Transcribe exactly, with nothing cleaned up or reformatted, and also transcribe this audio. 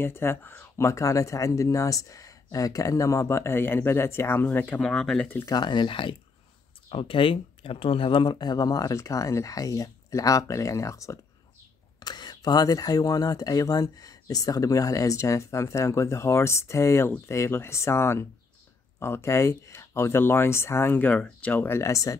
ومكانتها عند الناس، آه، كأنما يعني بدأت يعاملونها كمعاملة الكائن الحي، okay، يعطونها ضمائر الكائن الحية العاقلة يعني أقصد. فهذه الحيوانات أيضا نستخدم وياها ال s genitive، فمثلا نقول the horse tail، ذيل الحصان، okay، أو the lion's hunger، جوع الأسد.